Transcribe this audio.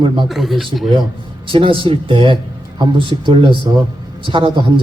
맡고 계시고요. 지나실 때 한 분씩 돌려서 차라도 한.